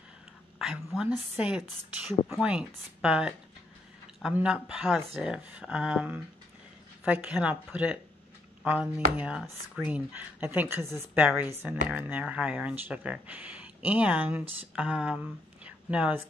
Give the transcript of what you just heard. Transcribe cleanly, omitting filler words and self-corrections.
I want to say it's 2 points, but I'm not positive. If I can, I'll put it on the screen. I think because there's berries in there and they're higher in sugar. And when I was